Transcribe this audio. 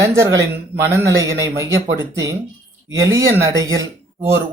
இளைஞர்களின் மனநிலையினை மையப்படுத்தி எளிய நடையில் ஓர்.